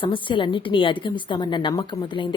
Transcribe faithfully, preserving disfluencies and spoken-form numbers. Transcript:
సమస్యలన్నింటినీ అధిగమిస్తామన్న నమ్మకం మొదలైంది.